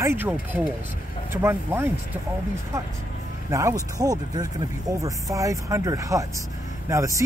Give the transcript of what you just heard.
Hydro poles to run lines to all these huts. Now, I was told that there's going to be over 500 huts. Now, the